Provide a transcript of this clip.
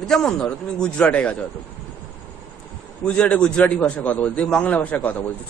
যেমন ধরো তুমি গুজরাটে গেছো, হয়তো গুজরাটে গুজরাটি ভাষায় কথা বলছো, তুমি বাংলা ভাষায় কথা বলছো।